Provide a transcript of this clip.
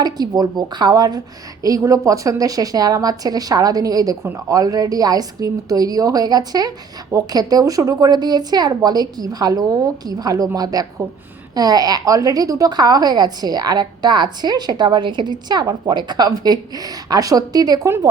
আর কি বলবো, খাওয়ার এইগুলো পছন্দের শেষ নেই। আর আমার ছেলে সারাদিনই, এই দেখুন already ice cream তৈরিও হয়ে গেছে, ও খেতেও শুরু করে দিয়েছে আর বলে কি ভালো কি ভালো মা দেখো। অলরেডি দুটো খাওয়া হয়ে গেছে, আর একটা আছে সেটা আবার রেখে দিচ্ছে, আবার পরে খাবে। আর সত্যি দেখুন।